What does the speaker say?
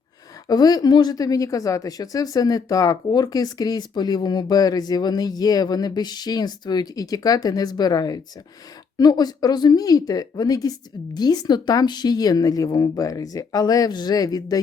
Ви можете мені казати, що це все не так, орки скрізь по лівому березі, вони є, вони безчинствують і тікати не збираються. Ну, ось розумієте, вони дійсно там ще є на лівому березі, але вже віддають.